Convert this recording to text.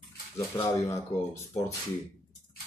Za pravi onako sportski.